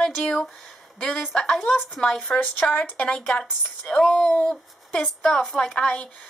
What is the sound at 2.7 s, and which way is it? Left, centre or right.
Speech, left.